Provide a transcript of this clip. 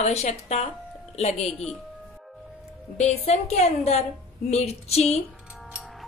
आवश्यकता लगेगी। बेसन के अंदर मिर्ची,